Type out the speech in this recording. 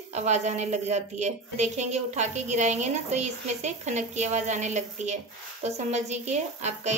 आवाज़ आने लग जाती है। देखेंगे उठा के गिराएंगे ना तो इसमें से खनक की आवाज़ आने लगती है, तो समझिए कि आपका।